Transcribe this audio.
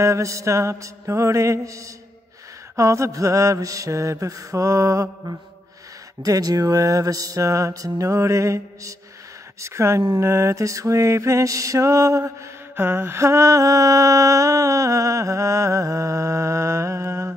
Ever stop to notice all the blood was shed before? Did you ever stop to notice this crying earth, this weeping shore? Ah, ah, ah.